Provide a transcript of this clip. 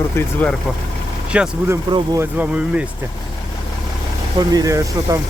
Крутить зверху. Сейчас будем пробовать з вами вместе. Поміряю, що там.